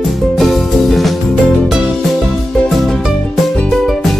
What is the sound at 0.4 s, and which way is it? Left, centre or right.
Music, centre.